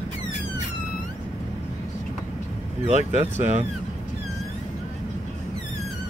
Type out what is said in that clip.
You like that sound?